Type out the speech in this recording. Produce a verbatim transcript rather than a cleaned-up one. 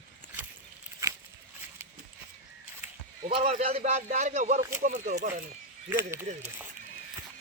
ઉભા રહો, પહેલાથી ડાયરેક્ટ ઉભા રહો, કૂકો મત કરો, ઉભા રહો. ધીરે ધીરે ધીરે ધીરે.